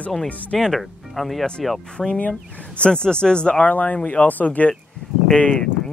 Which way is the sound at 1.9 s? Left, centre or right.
Centre.